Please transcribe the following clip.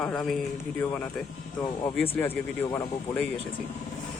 আর আমি ভিডিও বানাতে, তো অবভিয়াসলি আজকে ভিডিও বানাবো বলেই এসেছি।